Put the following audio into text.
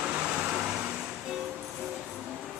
(no speech)